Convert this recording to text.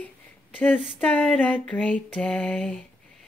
To start a great day.